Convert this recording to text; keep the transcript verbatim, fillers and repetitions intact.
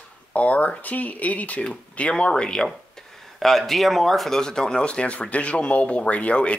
R T eighty-two D M R radio. Uh, D M R, for those that don't know, stands for Digital Mobile Radio. It